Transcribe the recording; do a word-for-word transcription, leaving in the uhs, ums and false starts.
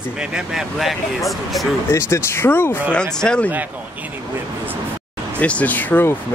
Man, that matte black is the truth. It's the truth. Bro, I'm telling you. Black on any whip is the It's the truth, man.